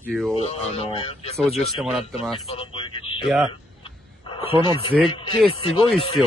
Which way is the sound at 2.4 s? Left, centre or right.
Centre.